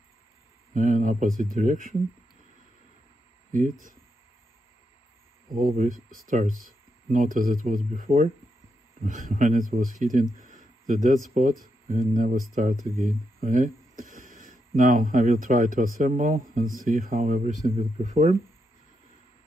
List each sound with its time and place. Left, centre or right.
0.7 s speech: right
5.5 s speech: right